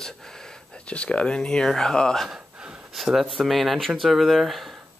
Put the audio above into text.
I just got in here. So that's the main entrance over there.